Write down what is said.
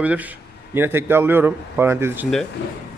Yine tekrarlıyorum parantez içinde.